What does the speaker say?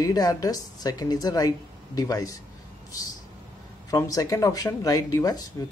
Read address, second is the write device. From second option, write device, we